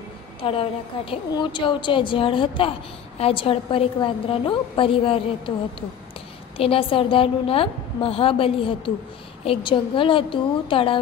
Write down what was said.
તળાવના કાંઠે ઊંચા ઊંચા ઝાડ હતા. આ ઝાડ પર એક વાંદરાનો પરિવાર રહેતો હતો. તેના સરદારનું નામ મહાબલી હતું. એક જંગલ હતું. તળાવ.